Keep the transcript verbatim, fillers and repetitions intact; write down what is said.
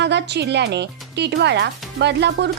भागात शिरल्याने टिटवाळा, बदलापूर.